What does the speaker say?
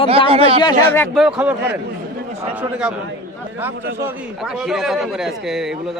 দাম বেশি আসে আর একভাবে খবর করেন। আচ্ছা, ক্ষীরা কত করে আজকে এগুলো?